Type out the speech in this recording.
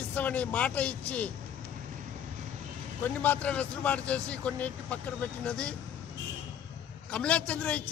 ఇస్తామని మాట ఇచ్చి కొన్ని మాత్రం వెసులుబాటు చేసి కొన్నింటి పక్కన పెట్టినది. కమలేష్ చంద్ర.